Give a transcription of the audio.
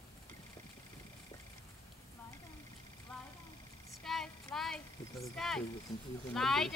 Lie down. Lie down. Sky, lie. Sky. Lie.